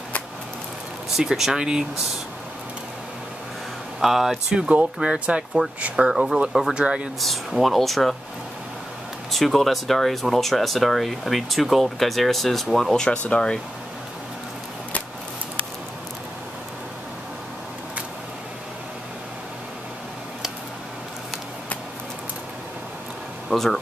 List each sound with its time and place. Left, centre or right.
1.1 s speech: centre
4.0 s speech: centre
4.6 s speech: centre
6.0 s speech: centre
7.2 s speech: centre
9.3 s speech: centre
12.9 s speech: centre
23.5 s speech: centre